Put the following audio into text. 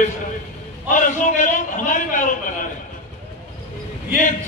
और अशोक गहलोत हमारे पे आरोप लगा रहे हैं। ये।